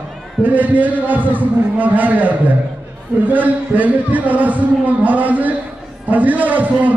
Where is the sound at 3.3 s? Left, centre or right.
Right.